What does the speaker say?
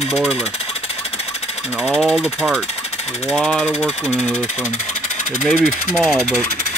Boiler and all the parts. A lot of work went into this one. It may be small, but